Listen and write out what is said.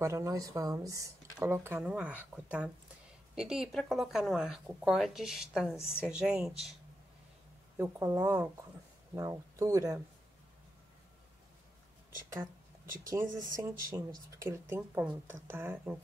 Agora, nós vamos colocar no arco, tá? Lili, pra colocar no arco, qual a distância, gente? Eu coloco na altura de 15 centímetros, porque ele tem ponta, tá?